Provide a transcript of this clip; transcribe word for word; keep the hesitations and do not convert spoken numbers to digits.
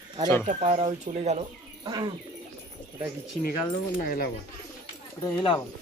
আর একটা পায়রা ওই চলে গেল। এটা কি চিনি গাল দেবো না এলাহাবাদ? এটা এলাহাবাদ।